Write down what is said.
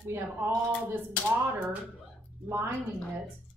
We have all this water lining it.